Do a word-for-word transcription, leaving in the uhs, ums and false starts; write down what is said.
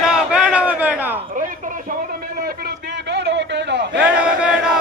ಬೇಡವೇ ಬೇಡ. ರೈತರ ಶವದ ಮೇಲೆ ಅಭಿವೃದ್ಧಿ ಬೇಡವೇ ಬೇಡ. ಬೇಡವೇ ಬೇಡ.